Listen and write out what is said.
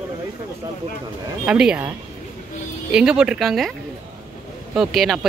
அப்படியா? எங்கே போட்டிருக்காங்க? ஓகே, நான் போய்.